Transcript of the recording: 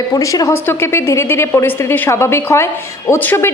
পুলিশের হস্তক্ষেপে ধীরে ধীরে পরিস্থিতি স্বাভাবিক হয়। উৎসবের।